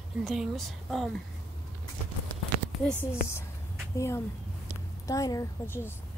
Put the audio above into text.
And things. This is the diner, which is